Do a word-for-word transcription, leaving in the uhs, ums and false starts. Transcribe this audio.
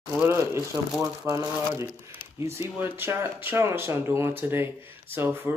What up? It's your boy Final Roger. You see what cha- challenge I'm doing today? So for